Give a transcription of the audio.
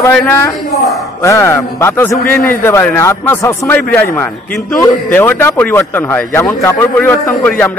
পারে না, হ্যাঁ, বাতাসে উড়িয়ে নিয়ে যেতে পারে না। আত্মা সবসময় বিরাজমান, কিন্তু দেহটা পরিবর্তন হয়। যেমন কাপড় পরিবর্তন করি আমরা।